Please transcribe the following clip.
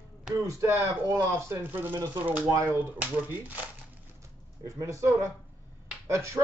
Gustav Olofsson for the Minnesota Wild rookie. Here's Minnesota. A